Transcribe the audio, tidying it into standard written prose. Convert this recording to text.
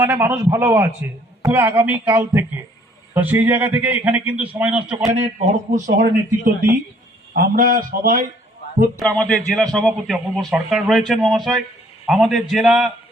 মানে মানুষ ভালো আছে। তবে আগামী কাল থেকে তো সেই জায়গা থেকে এখানে কিন্তু সময় নষ্ট করেন। বহরমপুর শহরের নেতৃত্ব দিই আমরা সবাই। আমাদের জেলা সভাপতি অপূর্ব সরকার রয়েছেন মহাশয়, আমাদের জেলা।